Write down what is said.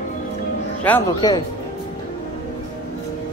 Sounds okay.